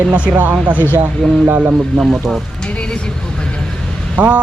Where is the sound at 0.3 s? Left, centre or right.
Right.